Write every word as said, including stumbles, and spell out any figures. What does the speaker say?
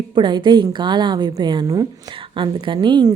ఇప్పుడైతే ఇంకా లావైపోయాను. అందుకని.